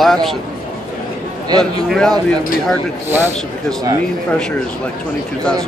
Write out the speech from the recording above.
Collapse it. But in reality, it would be hard to collapse it because the mean pressure is like 22,000.